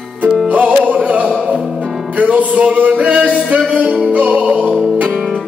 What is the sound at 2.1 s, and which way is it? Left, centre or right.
Music, right.